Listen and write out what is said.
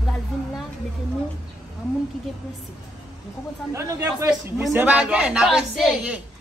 Pral vin la, mete nou an moun ki gen prensip. Nou konprann sa m di? Non, nou gen prensip, wi. Nou pa gen, n ap eseye.